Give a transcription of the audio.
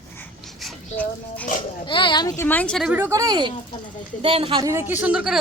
এই আমি কি মাইন ছেড়ে ভিডিও করি? দেন হাড়িরে কি সুন্দর করে।